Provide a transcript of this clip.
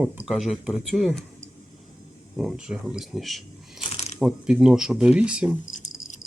От покажу, як працює. От вже голосніше. От підношу B8.